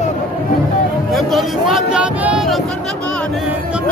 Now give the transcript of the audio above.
E koli fam jabe.